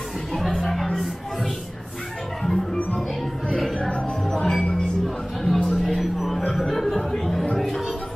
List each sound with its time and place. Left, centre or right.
0.3 s music: centre
2.4 s music: centre
3.4 s music: centre
4.3 s music: centre
5.9 s a sound: centre
6.5 s music: centre